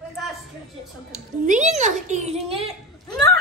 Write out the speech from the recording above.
We gotta stretch it so Nina's eating it. No.